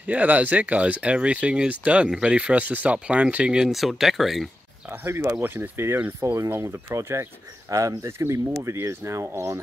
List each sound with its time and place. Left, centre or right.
0.0 s speech: right
3.5 s speech: centre
5.0 s speech: right
6.0 s speech: right